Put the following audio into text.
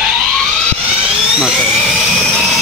মাশাআল্লাহ।